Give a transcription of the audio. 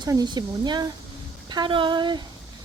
2025년 8월.